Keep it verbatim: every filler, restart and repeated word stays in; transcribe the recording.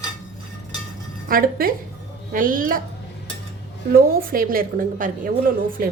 அடுப்பு நல்லா லோ ஃப்ளேமில் இருக்கணும். இங்கே பாருங்கள், எவ்வளோ லோ ஃப்ளேம்.